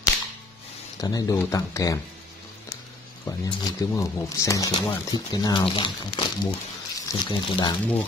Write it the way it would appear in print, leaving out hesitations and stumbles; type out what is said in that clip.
Cái này đồ tặng kèm. Các bạn nhé, mình cứ mở hộp xem cho các bạn thích cái nào bạn có thể mua, xem cái có đáng mua.